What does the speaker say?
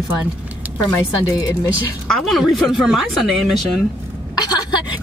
Refund for my Sunday admission. I want a refund for my Sunday admission.